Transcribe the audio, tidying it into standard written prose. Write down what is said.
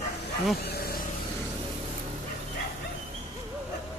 No.